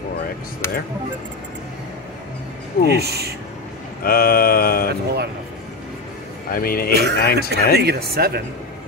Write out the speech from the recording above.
4X there. Ooh. That's a whole lot of nothing. I mean, 8, 9, 10. You get a 7.